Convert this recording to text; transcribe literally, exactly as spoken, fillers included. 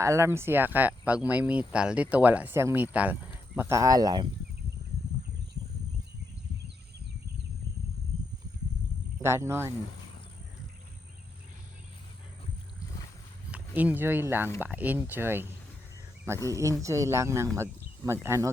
Alarm siya ka, pag may metal. Dito wala siyang metal. Maka-alarm. Ganon. Enjoy lang ba? Enjoy. Mag-i-enjoy lang ng mag, mag ano.